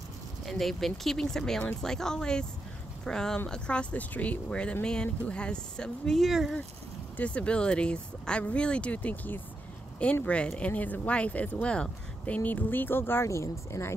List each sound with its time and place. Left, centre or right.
0.5 s speech: centre
7.2 s speech: centre
12.4 s speech: left